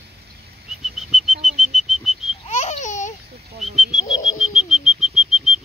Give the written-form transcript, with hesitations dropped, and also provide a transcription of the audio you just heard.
Está bonito. Su colorido.